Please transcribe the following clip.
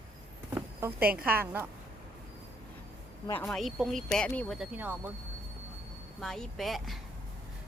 ต้องแต่งข้างเนาะ มาอีปงอีแปะมีเบิดจ้ะพี่น้องเบิ่ง มาอีแปะ